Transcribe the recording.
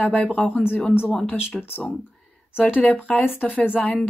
Dabei brauchen sie unsere Unterstützung. Sollte der Preis dafür sein,